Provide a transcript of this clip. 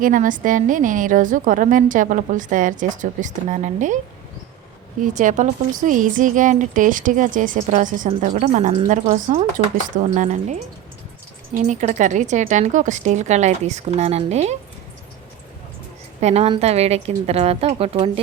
నమస్తే అండి. నేను ఈరోజు కొర్రమీను చేపల పులుసు తయారు చేసి చూపిస్తున్నానండి. ఈ చేపల పులుసు ఈజీగా అండ్ టేస్టీగా చేసే ప్రాసెస్ అంతా కూడా మనందరి కోసం చూపిస్తూ ఉన్నానండి. నేను ఇక్కడ కర్రీ చేయడానికి ఒక స్టీల్ కళాయి తీసుకున్నానండి. పెనం అంతా వేడెక్కిన తర్వాత ఒక 20